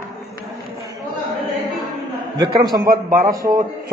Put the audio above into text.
Vikram Samvat 1200।